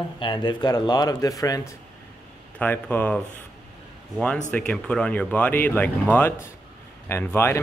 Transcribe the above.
And they've got a lot of different type of ones they can put on your body, like mud and vitamin.